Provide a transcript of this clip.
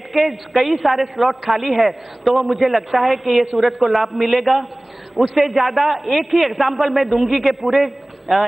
के कई सारे स्लॉट खाली है, तो वो मुझे लगता है कि ये सूरत को लाभ मिलेगा। उससे ज़्यादा एक ही एग्जाम्पल मैं दूंगी कि पूरे।